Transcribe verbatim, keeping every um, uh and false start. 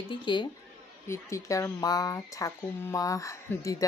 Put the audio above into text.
এদিকে কৃত্তিকার মা, ঠাকুমা, দিদা।